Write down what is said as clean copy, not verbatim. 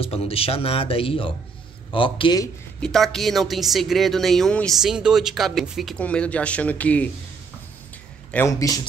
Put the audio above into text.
Pra não deixar nada aí, ó. Ok? E tá aqui, não tem segredo nenhum e sem dor de cabeça. Não fique com medo de achando que é um bicho de